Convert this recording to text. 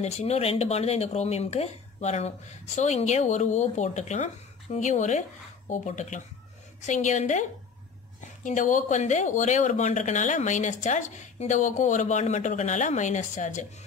வந்துருச்சு. இன்னும் 2 பாண்டு தான் இந்த குரோமியம்க்கு வரணும். ஸோ இங்கே ஒரு ஓ போட்டுக்கலாம், இங்கேயும் ஒரு ஓ போட்டுக்கலாம். ஸோ இங்கே வந்து இந்த ஓக்கு வந்து ஒரே ஒரு பாண்ட் இருக்கனால மைனஸ் சார்ஜ், இந்த ஓக்கும் ஒரு பாண்ட் மட்டும் இருக்கனால மைனஸ் சார்ஜ்.